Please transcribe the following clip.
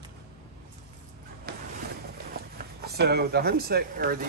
So the Hunsucker, or the